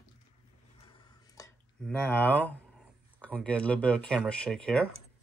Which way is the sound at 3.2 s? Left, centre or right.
Centre.